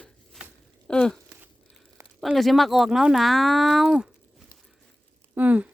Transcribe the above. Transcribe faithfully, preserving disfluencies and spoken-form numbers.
เออ มันก็สิมักออกหนาวหนาวๆอืม